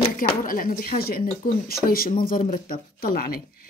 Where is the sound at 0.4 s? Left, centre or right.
Left.